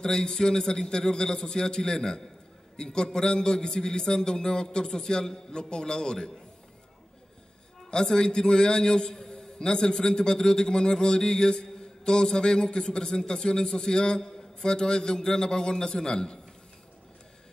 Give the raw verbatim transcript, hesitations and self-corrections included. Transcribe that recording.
Tradiciones al interior de la sociedad chilena, incorporando y visibilizando a un nuevo actor social, los pobladores. Hace veintinueve años nace el Frente Patriótico Manuel Rodríguez. Todos sabemos que su presentación en sociedad fue a través de un gran apagón nacional.